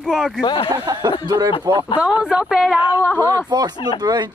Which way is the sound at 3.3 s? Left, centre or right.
Right.